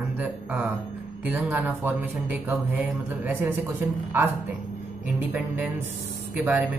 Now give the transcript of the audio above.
Telangana formation day कब है, मतलब वैसे वैसे क्वेश्चन आ सकते हैं। इंडिपेंडेंस के बारे में।